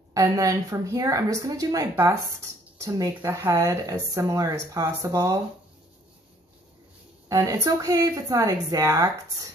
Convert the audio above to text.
And then from here, I'm just gonna do my best to make the head as similar as possible. And it's okay if it's not exact.